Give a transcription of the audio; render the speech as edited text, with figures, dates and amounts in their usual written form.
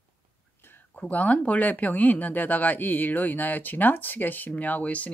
국왕은 본래 병이 있는데다가 이 일로 인하여 지나치게 심려하고 있으니.